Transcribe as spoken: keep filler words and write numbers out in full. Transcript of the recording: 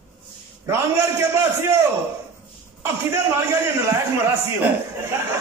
रामगढ़ के वासियो, अब किधर मार गया ये नालायक मरासी हो।